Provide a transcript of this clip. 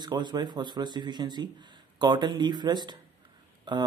Caused by phosphorus deficiency. Cotton leaf rust.